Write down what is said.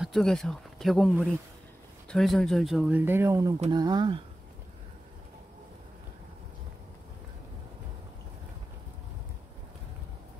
저쪽에서 계곡물이 졸졸졸졸 내려오는구나.